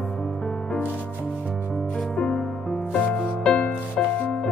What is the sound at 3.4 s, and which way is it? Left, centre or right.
Music, left.